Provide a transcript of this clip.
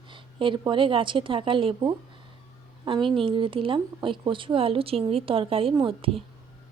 এরপরে গাছে থাকা লেবু আমি নিংড়ে দিলাম ওই কচু আলু চিংড়ির তরকারির মধ্যে।